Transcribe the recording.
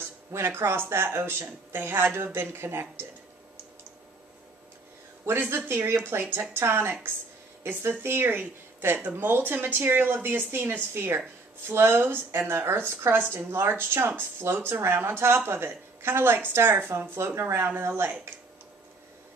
Went across that ocean. They had to have been connected. What is the theory of plate tectonics? It's the theory that the molten material of the asthenosphere flows and the Earth's crust in large chunks floats around on top of it, kind of like styrofoam floating around in a lake.